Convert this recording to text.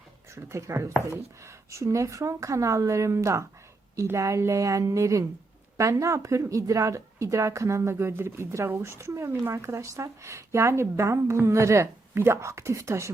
Şurada tekrar göstereyim. Şu nefron kanallarımda ilerleyenlerin ben ne yapıyorum? İdrar kanalına gönderip idrar oluşturmuyor muyum arkadaşlar? Yani ben bunları bir de aktif taşıma.